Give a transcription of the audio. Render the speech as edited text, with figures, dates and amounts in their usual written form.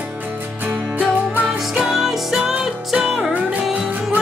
Though my skies are turning.